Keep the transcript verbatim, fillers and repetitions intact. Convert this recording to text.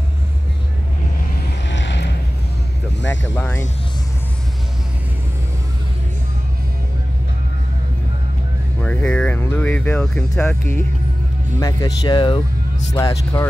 The Mecca line. We're here in Louisville, Kentucky. Mecca Show slash car.